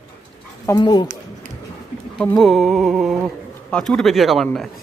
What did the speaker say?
අම්මෝ අම්මෝ ආ චූටි පෙතිය කමන්නේ.